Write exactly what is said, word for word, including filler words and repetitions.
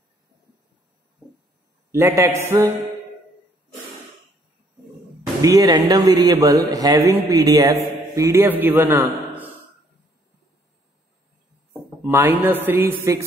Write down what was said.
Let x be a random variable having P D F, P D F given a minus three, six.